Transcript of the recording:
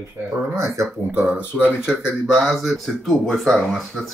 Il problema è che appunto allora, sulla ricerca di base, se tu vuoi fare una situazione